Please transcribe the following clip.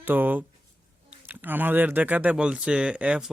তো আমাদের দেখাতে বলছে এফ।